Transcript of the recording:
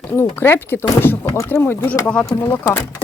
Ну, крепкі, тому що отримують дуже багато молока.